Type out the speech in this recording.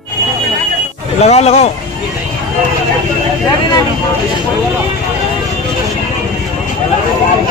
लगाओ लगाओ।